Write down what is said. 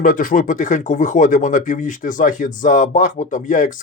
Що ми потихеньку виходимо на північний захід за Бахмутом. Я як